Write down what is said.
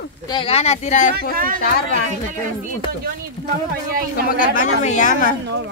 Qué ganas de ir a depositar, va. Como que el baño me llama.